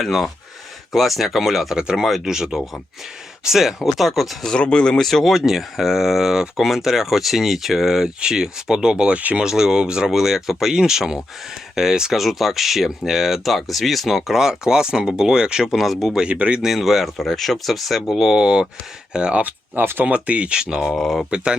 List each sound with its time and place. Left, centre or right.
0.0 s speech: centre
1.7 s speech: centre
4.4 s speech: centre; by 9.4 s right
9.4 s speech: centre
15.7 s speech: centre
16.2 s speech: right
16.6 s speech: centre
18.1 s speech: centre
19.4 s speech: right
19.8 s speech: right
20.1 s speech: right
20.8 s speech: centre
21.2 s speech: centre